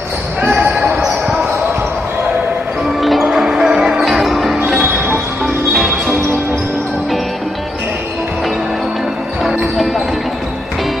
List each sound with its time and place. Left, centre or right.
0.4 s basketball bounce: right
1.2 s basketball bounce: centre
3.0 s music: centre
3.3 s music: centre
5.7 s music: centre
9.4 s basketball bounce: centre